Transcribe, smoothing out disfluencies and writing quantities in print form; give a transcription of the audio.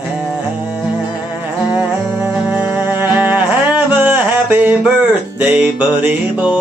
Have a happy birthday, buddy boy.